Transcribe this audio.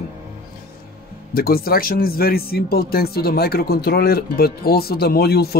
The construction is very simple thanks to the microcontroller, but also the module for